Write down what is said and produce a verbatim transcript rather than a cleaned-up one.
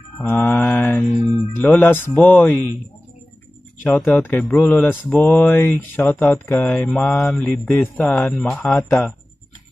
And Lola's Boy. Shout out kay Bro Lola's Boy. Shout out kay Ma'am Lidithan Maata.